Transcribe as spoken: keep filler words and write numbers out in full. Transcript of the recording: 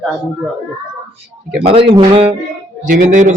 سرکار نے جواب دتا۔ ٹھیک ہے ماتا جی، ہن جیویں دے۔